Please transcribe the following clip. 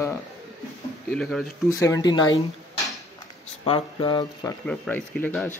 লেখা রয়েছে 279। Spark plug price কি লেখা আছে?